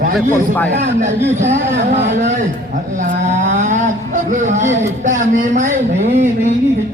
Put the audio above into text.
ไม่ควรไป แต้มเนี่ย20แต้มมาเลย พันลา ลูก20แต้มมีไหม มี20